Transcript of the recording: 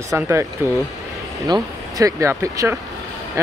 Suntec to, you know, take their picture.